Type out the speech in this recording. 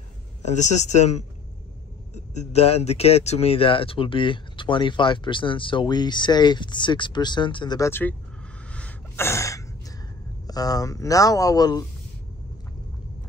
And the system that indicate to me that it will be 25%, so we saved 6% in the battery. Now I will